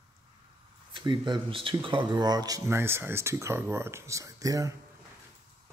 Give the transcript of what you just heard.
Three bedrooms, two-car garage, nice size two-car garage inside there.